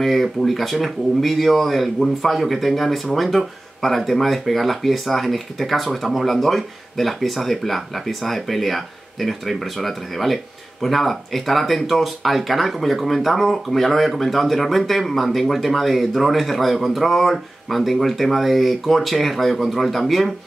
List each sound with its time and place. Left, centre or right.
0.0 s speech: centre